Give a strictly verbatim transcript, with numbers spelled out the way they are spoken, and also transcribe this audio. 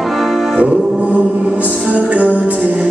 Almost forgotten.